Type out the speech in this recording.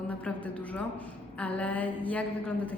Naprawdę dużo, ale jak wygląda taki